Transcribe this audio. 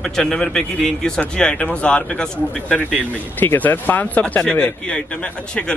95 रुपए की रेंज की सर जी आइटम, 1000 रुपए का सूट बिकता है रिटेल में ये। ठीक है सर, 595 अच्छे घर की आइटम है, अच्छे घर।